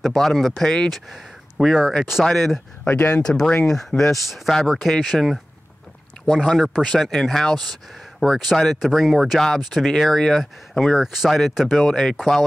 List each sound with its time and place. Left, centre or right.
0.0 s speech: centre
1.6 s speech: centre
2.2 s speech: centre
2.8 s speech: left
3.2 s speech: centre
6.4 s speech: centre
11.0 s speech: centre
11.9 s speech: centre